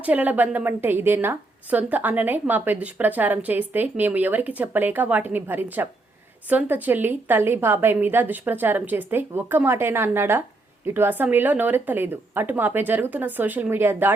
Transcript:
చెల్లెల బంధమంటే ఇదేనా? సొంత అన్ననే మాపై దుష్ప్రచారం చేస్తే మేము ఎవరికి చెప్పలేక వాటిని భరించాం. సొంత చెల్లి, తల్లి, బాబాయ్ మీద దుష్ప్రచారం చేస్తే ఒక్క మాటైనా అన్నాడా? ఇటు అసెంబ్లీలో నోరెత్తలేదు, అటు మాపై జరుగుతున్న సోషల్ మీడియా దాడి.